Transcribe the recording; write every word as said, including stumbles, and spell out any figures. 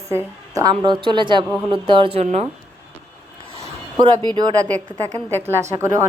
তো আমরাও চলে যাব হলুদ দেওয়ার জন্য। পুরো ভিডিওটা দেখতে থাকেন, দেখলে আশা করি।